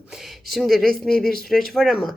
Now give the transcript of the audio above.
Şimdi resmi bir süreç var ama.